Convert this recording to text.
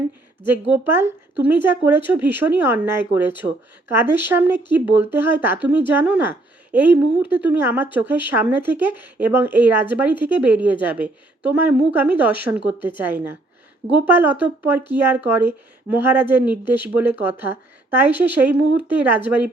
যে গোপাল, তুমি যা করেছো ভীষণই অন্যায় করেছো। কাদের সামনে কি বলতে হয় তা তুমি জানো না? এই মুহূর্তে তুমি আমার চোখের সামনে থেকে এবং এই রাজবাড়ি থেকে বেরিয়ে যাবে। তোমার মুখ আমি দর্শন করতে চাই না। গোপাল অতঃপর কি আর করে, মহারাজের নির্দেশ বলে কথা, তাই সে সেই মুহূর্তেই রাজবাড়ি।